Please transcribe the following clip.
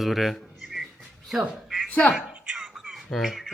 Buraya. Всё, всё. Ha.